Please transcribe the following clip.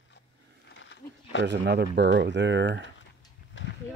There's another burrow there.